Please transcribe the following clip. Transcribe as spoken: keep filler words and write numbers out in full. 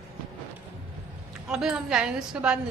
अभी हम जाएंगे इसके बाद।